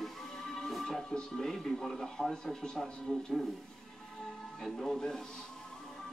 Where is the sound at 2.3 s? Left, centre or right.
Centre.